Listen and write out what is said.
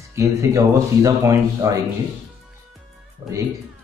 Scale से क्या होगा, सीधा पॉइंट आएंगे और एक।